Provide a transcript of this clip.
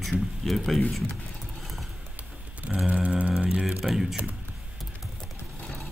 Il n'y avait pas YouTube. Il n'y avait pas YouTube.